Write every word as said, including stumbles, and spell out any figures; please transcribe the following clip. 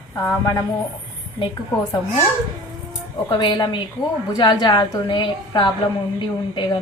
మనము నెక్ కోసము ఒకవేళ మీకు భుజాలు జారుతూనే ప్రాబ్లం ఉండి ఉంటే.